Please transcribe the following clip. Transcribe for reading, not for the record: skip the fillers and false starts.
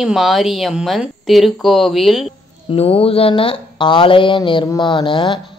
மாரியம்மன் திருக்கோவில் நூதன ஆலய நிர்மாண.